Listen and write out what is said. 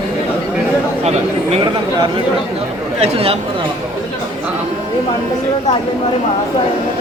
അതെ, നിങ്ങളുടെ നമ്പർ. ഞാൻ ഈ മണ്ഡലത്തിലെ അയ്യന്മാര് മാസമായി.